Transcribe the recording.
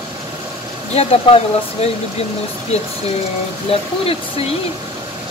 Я добавила свою любимую специю для курицы и